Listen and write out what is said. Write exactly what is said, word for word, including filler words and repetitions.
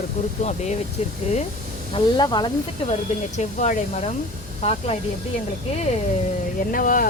குருத்தும் அப்படியே வச்சிருக்கு. நல்லா வளர்ந்துட்டு வருதுங்க செவ்வாழை மரம். பார்க்கலாம் இது எப்படி எங்களுக்கு என்னவா.